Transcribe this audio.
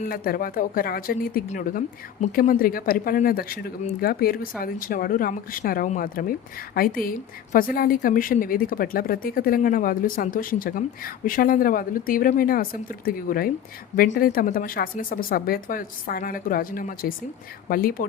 తర్వాత ఒక రాజనీతిజ్ఞుడుగా, ముఖ్యమంత్రిగా, పరిపాలనా దక్షుడుగా పేరు సాధించిన వాడు రామకృష్ణారావు మాత్రమే. అయితే ఫజల్ అలీ కమిషన్ నివేదిక పట్ల ప్రత్యేక తెలంగాణ వాదులు సంతోషించగా, విశాలాంధ్రవాదులు తీవ్రమైన అసంతృప్తికి గురై వెంటనే తమ తమ శాసనసభ సభ్యత్వ స్థానాలకు రాజీనామా చేసి మళ్లీ పోటీ.